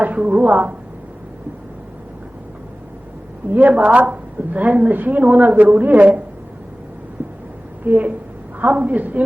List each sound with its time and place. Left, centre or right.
0.0 s speech: right
3.5 s a woman's voice: right
7.9 s a woman's voice: right